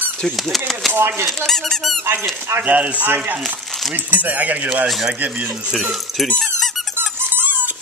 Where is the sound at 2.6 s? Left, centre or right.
Right.